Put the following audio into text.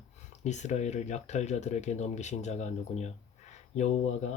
이스라엘을 약탈자들에게 넘기신 자가 누구냐? 여호와가.